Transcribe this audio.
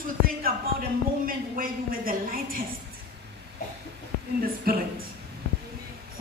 To think about a moment where you were the lightest in the spirit.